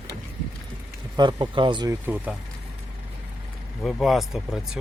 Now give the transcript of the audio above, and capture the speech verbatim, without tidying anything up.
Тепер показую тут. Webasto працює.